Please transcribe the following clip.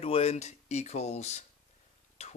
Headwind equals